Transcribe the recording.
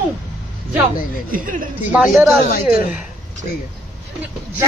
जाओ। नहीं, नहीं, नहीं। ठीक है, चलो पांडे राजी भाई, चलो। है। ठीक है।